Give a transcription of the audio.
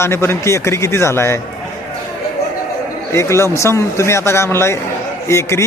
आणेपर्यंत की एकरी किती झाला आहे? एक लमसम तुम्ही आता काय म्हणला एकरी?